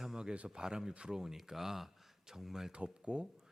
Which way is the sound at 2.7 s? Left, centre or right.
Right.